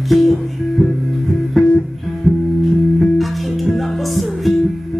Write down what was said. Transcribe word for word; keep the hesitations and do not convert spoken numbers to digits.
Kill me. I can't do nothing but serve you.